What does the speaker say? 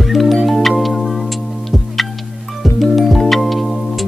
(no speech)